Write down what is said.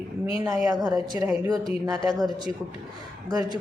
मी ना या घराची राहिली होती ना त्या घरची.